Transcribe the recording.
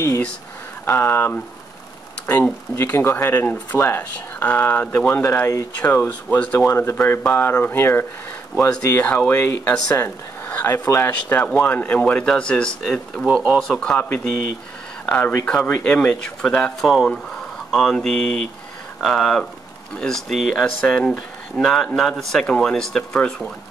And you can go ahead and flash. The one that I chose was the one at the very bottom here, was the Huawei Ascend. I flashed that one, and what it does is it will also copy the recovery image for that phone on the is the Ascend, not the second one, it's the first one.